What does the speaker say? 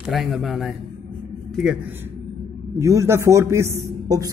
Triangle बनाना है, ठीक है। Use the 4 piece of.